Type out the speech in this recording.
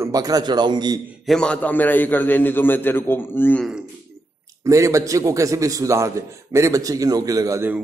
बकरा चढ़ाऊंगी, हे माता मेरा ये कर दे, नहीं तो मैं तेरे को, मेरे बच्चे को कैसे भी सुधार दे, मेरे बच्चे की नौकरी लगा दे।